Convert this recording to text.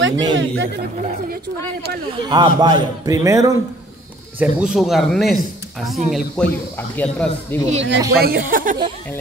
Media, camarada. Ah, vaya. Primero se puso un arnés así en el cuello, aquí atrás, digo, en el cuello. En la